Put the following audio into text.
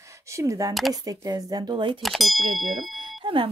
Şimdiden desteklerinizden dolayı teşekkür ediyorum. Hemen